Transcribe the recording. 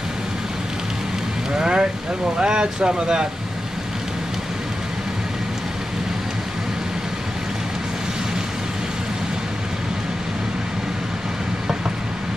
All right, then we'll add some of that.